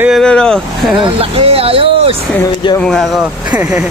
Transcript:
Ayun, ano. Ang laki, ayos! Video mo nga ako.